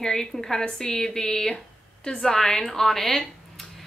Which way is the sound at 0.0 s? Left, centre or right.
Centre.